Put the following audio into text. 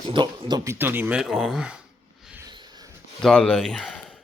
Dopitolimy, o. Dalej.